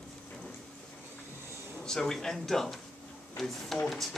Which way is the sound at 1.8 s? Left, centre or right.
Centre.